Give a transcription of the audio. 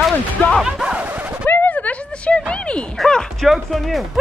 Ellen, stop! Where is it? That's just the Cherubini. Ha! Joke's on you.